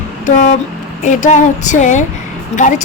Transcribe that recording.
তো এটা হচ্ছে গাড়ি।